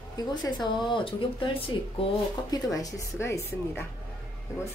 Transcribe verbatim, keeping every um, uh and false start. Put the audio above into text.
이곳에서 족욕도 할 수 있고 커피도 마실 수가 있습니다. 이곳.